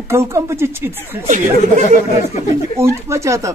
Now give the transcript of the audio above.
Kawk'ampacha ch'itstxi. Uñt'pachata.